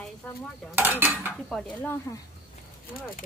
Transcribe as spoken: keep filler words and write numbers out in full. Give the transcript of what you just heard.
Sao mất chọn? Chị bỏ đĩa lo hả?